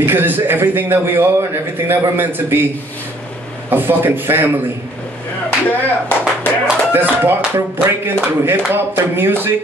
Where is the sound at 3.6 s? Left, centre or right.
Right.